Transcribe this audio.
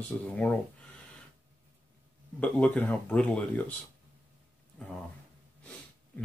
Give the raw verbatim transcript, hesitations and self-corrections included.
In the world. But look at how brittle it is. Uh,